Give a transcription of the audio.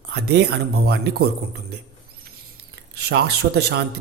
అదే అనుభవాన్ని కోరుకుంటుంది. శాశ్వత శాంతి.